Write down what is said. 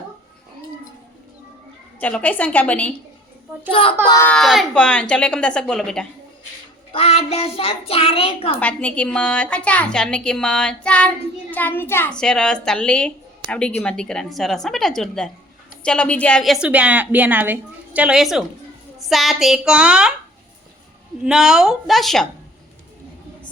ચલો, કઈ સંખ્યા બની? 54. 54. ચલો, એકમ દશક બોલો બેટા. 5 દશક 4 એકમ. પાંચની કિંમત? 50. ચારની કિંમત? 4, 4ની 4. સરસ, તાલી આવડી ગયું મારા દીકરાને. સરસ હા બેટા, જોરદાર. ચલો, બીજી આવે, એસુ બેન આવે. ચલો એસુ, 7 એકમ 9 દશક.